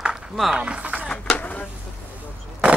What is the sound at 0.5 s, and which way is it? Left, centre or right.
Speech, right.